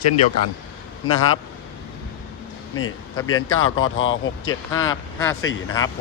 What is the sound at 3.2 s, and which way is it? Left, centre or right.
Speech, left.